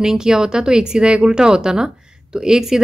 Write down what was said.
नहीं किया होता तो एक सीधा एक उल्टा होता ना, तो एक सीधा।